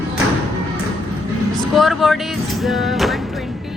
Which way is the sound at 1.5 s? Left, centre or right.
Centre.